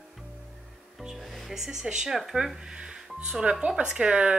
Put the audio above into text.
Je vais le laisser sécher un peu sur le pot parce que